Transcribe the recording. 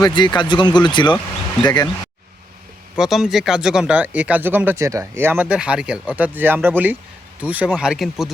যে কার্যক্রমগুলো ছিল দেখেন, প্রথম যে কার্যক্রমটা, এই কার্যক্রমটা হচ্ছে এটা, এ আমাদের হারিকেল, অর্থাৎ যে আমরা বলি তুষ এবং হারিকেন পদ্ধতি।